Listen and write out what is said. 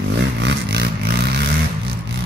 (no speech)